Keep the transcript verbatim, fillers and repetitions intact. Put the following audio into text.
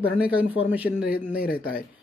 भरने का इन्फॉर्मेशन नहीं रहता है।